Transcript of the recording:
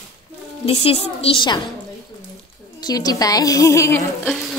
This is Isha, cutie pie.